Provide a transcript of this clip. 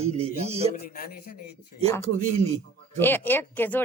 ઈ લે, ઈ નાની છે ને ઈ જ છે. 120ની. એક કે જોડી.